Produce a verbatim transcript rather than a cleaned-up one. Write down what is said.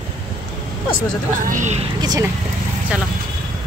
କିଛି ନାହିଁ, ଚାଲ।